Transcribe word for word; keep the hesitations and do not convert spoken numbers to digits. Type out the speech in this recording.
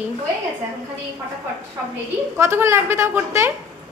হয়ে গেছে, এখন খালি ফটাফট সব রেডি। কতক্ষণ লাগবে তাও করতে?